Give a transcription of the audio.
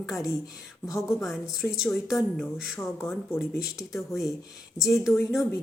কারী ভগবান শ্রীচৈতন্য স্বগণ পরিবেষ্টিত হয়ে যে দৈন্য।